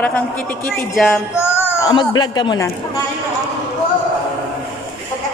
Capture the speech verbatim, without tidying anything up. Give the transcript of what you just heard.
Para kang kitty-kitty jam. Ah, mag-vlog ka muna.